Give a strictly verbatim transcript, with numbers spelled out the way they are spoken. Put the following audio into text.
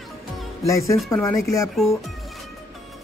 Licence बनवाने के लिए आपको।